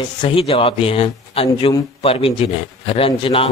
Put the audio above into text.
सही जवाब दिए हैं अंजुम परवीन जी ने, रंजना।